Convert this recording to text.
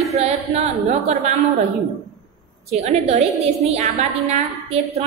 પ્રયત્ન ન કરવામાં રહ્યું છે અને દરેક દેશની આબાદીના તે 3.